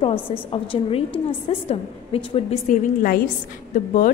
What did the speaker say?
Process of generating a system which would be saving lives, the birds.